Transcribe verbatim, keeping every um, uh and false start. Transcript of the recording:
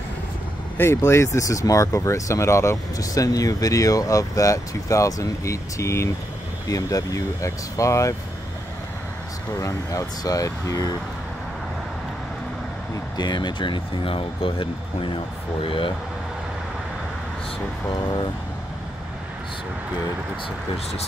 Hey Blaze, this is Mark over at Summit Auto. Just sending you a video of that two thousand eighteen B M W X five. Let's go around the outside here. Any damage or anything, I'll go ahead and point out for you. So far, so good. It looks like there's just